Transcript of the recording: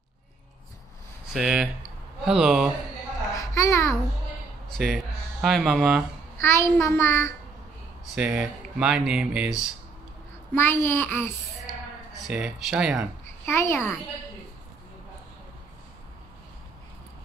Say hello. Hello. Say hi, Mama. Hi, Mama. Say my name is. My name is. Say Shayan. Shayan.